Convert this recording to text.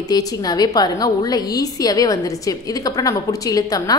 தேய்ச்சிங்கனாவே பாருங்க உள்ள ஈஸியாகவே வந்துருச்சு. இதுக்கப்புறம் நம்ம பிடிச்சி இழுத்தோம்னா